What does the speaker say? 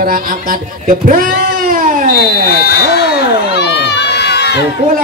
Angkat jebret. Oh. Pukulan.